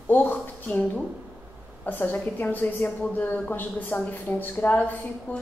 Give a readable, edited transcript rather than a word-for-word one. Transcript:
Ou repetindo, ou seja, aqui temos o exemplo de conjugação de diferentes gráficos.